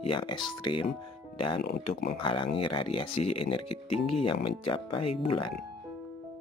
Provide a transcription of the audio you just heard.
yang ekstrim dan untuk menghalangi radiasi energi tinggi yang mencapai bulan.